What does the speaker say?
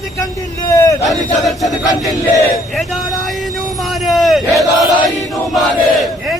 കണ്ടില്ലേ? തല്ലിച്ചതച്ചത് കണ്ടില്ലേ? ഏതാടായി നുമാനെ? ഏതാടായി നുമാനെ?